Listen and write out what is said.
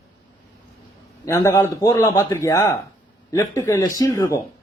நீ அந்த காலத்து போரெல்லாம் பார்த்திருக்கியா? லெப்ட் கையில ஷீல்டு இருக்கும்.